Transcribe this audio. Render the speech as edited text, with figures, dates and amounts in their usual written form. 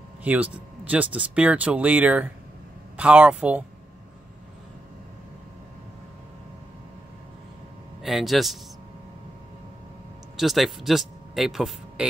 He was just a spiritual leader, powerful, and just a